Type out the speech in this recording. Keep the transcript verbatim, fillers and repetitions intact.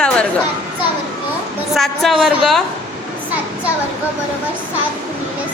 वर्ग. सातचा वर्ग बरोबर सातचा वर्ग. सातचा वर्ग बरोबर सात गुणिले.